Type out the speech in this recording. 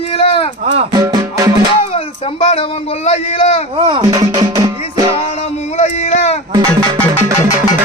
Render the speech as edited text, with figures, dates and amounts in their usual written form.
செம்பாடவன் கொல்லையில ஈசான மூலையில.